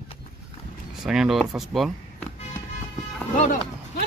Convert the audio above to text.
Second over first ball.